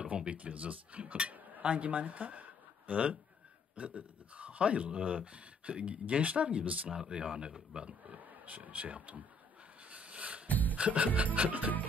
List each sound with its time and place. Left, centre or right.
0.0 s speech: right
7.1 s speech: right
7.7 s speech: right
9.8 s a sound: right
10.5 s music: left
11.3 s speech: right